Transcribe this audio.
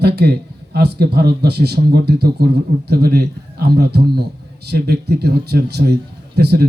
তাকে আজকে ভারতবাসী সংগঠিত করতে পেরে আমরা ধন্য। সে ব্যক্তিটি হচ্ছেন শহীদ প্রেসিডেন্ট।